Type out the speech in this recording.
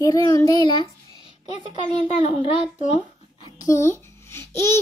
Redondelas que se calientan un rato aquí. Y